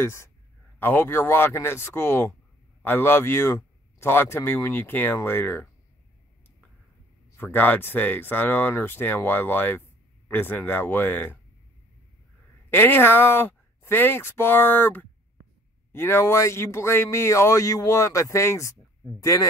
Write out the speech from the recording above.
I hope you're rocking at school. I love you. Talk to me when you can later. For God's sakes, I don't understand why life isn't that way. Anyhow, thanks, Barb. You know what? You blame me all you want, but things didn't.